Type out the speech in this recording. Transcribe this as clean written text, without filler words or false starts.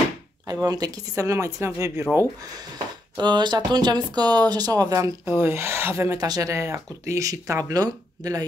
aibă mai multe chestii, să nu le mai ținem pe birou. Și atunci am zis că și așa avem etajere, e și tablă de la.